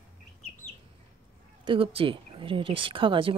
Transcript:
뜨겁지? 이래 식혀가지고.